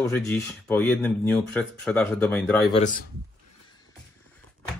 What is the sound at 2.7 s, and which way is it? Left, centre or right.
Speech, left.